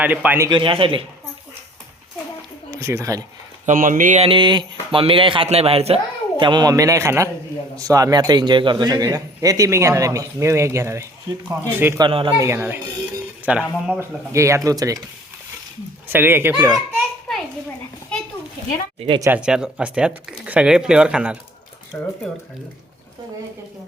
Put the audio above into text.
आले पाणी घेऊन या साईडले. इथं खाली. मग मम्मी आणि मम्मी काही खात नाही बाहेरचं, त्यामुळे मम्मी नाही खाणार. सो आम्ही आता एन्जॉय करतो सगळे. हे ती मी घेणार आहे, मी मी एक घेणार आहे. Sweet corn. Sweet कॉर्नवाला मी घेणार आहे. चला. मम्मा बसला का? घे, यातलं उचल एक. सगळे एक एक फ्लेवर. तेच पाहिजे मला. हे तू घे. ठीक आहे, चार चार असतात, सगळे फ्लेवर खाणार. सगळं फ्लेवर खायचं.